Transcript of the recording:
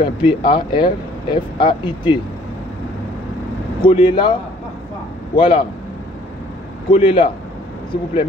P-A-R-F-A-I-T. Kolela, voilà. Kolela, s'il vous plaît.